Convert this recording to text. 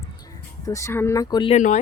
তো স্নান না করলে নয়।